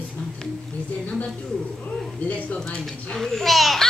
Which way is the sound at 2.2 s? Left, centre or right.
Left.